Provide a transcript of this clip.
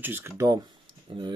Przycisk do